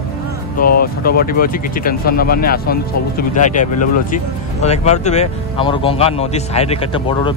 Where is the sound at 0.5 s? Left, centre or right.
Left.